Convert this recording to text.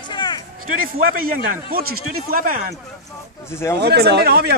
Stell die vor bei irgendeinem. Butschi, stell die vor bei einem. Das ist ja genau.